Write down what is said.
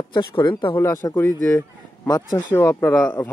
চাষ করেন তাহলে আশা করি যে মাছ চাষেও আপনারা।